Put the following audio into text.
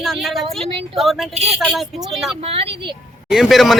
Government స్థలం ఇప్పించుకున్నాం. ఏం పేరు?